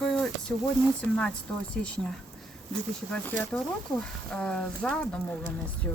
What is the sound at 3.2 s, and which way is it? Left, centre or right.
Speech, left.